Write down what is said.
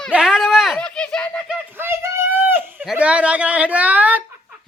લે હેડ હવે. હેડો રાગ રાગ હેડો.